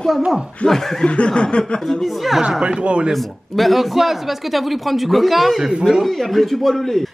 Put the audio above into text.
Quoi, non? Moi, j'ai pas eu droit au lait, moi. Bah, quoi? C'est parce que t'as voulu prendre du coca? C'est faux. Oui, après tu bois le lait.